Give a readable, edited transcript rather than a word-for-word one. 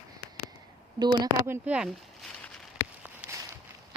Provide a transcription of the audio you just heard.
ดูนะคะเพื่อนๆ